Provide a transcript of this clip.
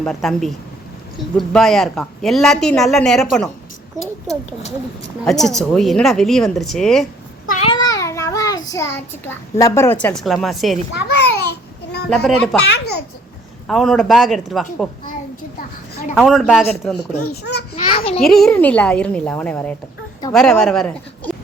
பார் தம்பி குட் பாயாக இருக்கான். எல்லாத்தையும் நல்லா நிரப்பணும். அச்சச்சோ, என்னடா வெளியே வந்துருச்சு. பரவாயில்ல, லப்பர் வச்சுக்கலாம். லப்பர் வச்சு அடிச்சுக்கலாமா? சரி, லப்பர் எடுப்பா. அவனோட பேக் எடுத்துட்டு வா போ. அவனோட பேக் எடுத்துட்டு வந்து கொடு. இரு இரு நிலா, இரு நிலா, அவனே வரையட்டும். வர வர வர.